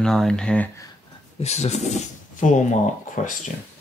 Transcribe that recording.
Nine here. This is a 4-mark question.